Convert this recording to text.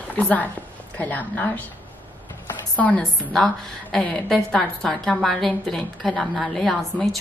Güzel kalemler. Sonrasında defter tutarken ben renkli renkli kalemlerle yazmayı